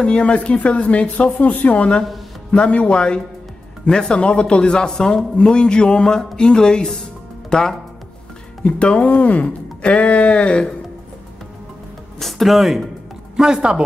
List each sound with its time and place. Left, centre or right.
0.0 s a man's voice: left
8.6 s speech: left
12.2 s speech: centre
13.4 s speech: centre